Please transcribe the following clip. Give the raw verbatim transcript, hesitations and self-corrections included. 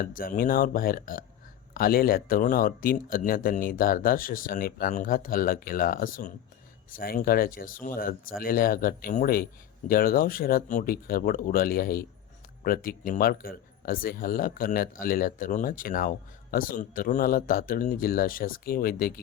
जामिनावर बाहेर आलेल्या तरुणावर तीन अज्ञातांनी धारदार शस्त्राने प्राणघातक हल्ला केला असून सायंकाळच्या सुमारास झालेल्या या घटनेमुळे जळगाव शहरात मोठी खळबळ उडाली आहे. प्रतीक निंबाळकर असे हल्ला करण्यात आलेल्या तरुणाचे नाव असून तरुणाला तातडीने जिल्हा शासकीय वैद्यकीय.